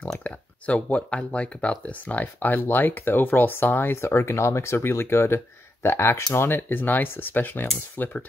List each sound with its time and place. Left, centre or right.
0.2 s speech: left
4.0 s speech: left